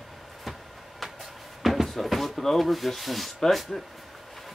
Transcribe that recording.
Next, I flip it over just to inspect it.